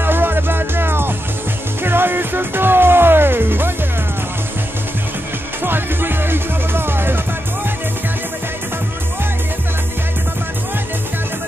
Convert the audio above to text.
Right about now, can I hear some noise? Oh yeah. Time to bring it come alive.